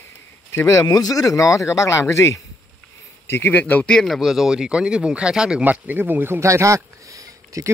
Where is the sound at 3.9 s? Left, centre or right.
Centre.